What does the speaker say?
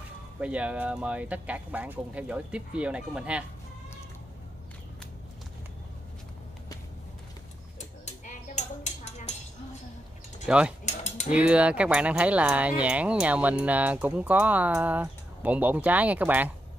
Bây giờ mời tất cả các bạn cùng theo dõi tiếp video này của mình ha. Rồi, như các bạn đang thấy là nhãn nhà mình cũng có bộn bộn trái nha các bạn.